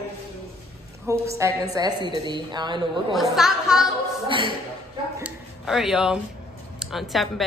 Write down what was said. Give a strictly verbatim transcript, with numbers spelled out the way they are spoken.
Hope's acting sassy today. I don't know what's going on. What's up, Hope? All right, y'all. I'm tapping back.